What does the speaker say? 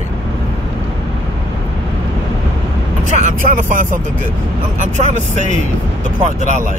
I'm trying to find something good. I'm trying to save the part that I like.